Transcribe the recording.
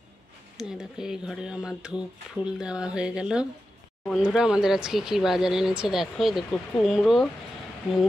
এই দেখো, এই ঘরে আমার ধূপ ফুল দেওয়া হয়ে গেল। বন্ধুরা, আমাদের আজকে কি বাজার এনেছে দেখো। এই দেখো কুমড়ো,